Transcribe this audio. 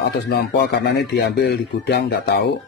atau 9 volt karena ini diambil di gudang, nggak tahu.